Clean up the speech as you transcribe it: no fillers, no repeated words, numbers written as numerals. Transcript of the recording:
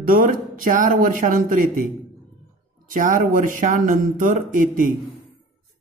दर 4 वर्षानंतर येते, 4 वर्षानंतर येते.